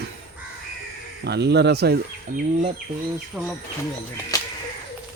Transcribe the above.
നല്ല രസമാണ് ഇത്, നല്ല ടേസ്റ്റുള്ള പുളിയാണ്.